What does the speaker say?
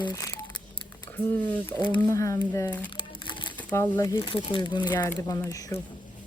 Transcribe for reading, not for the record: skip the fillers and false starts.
Kız onlu hem de. Vallahi çok uygun geldi bana şu.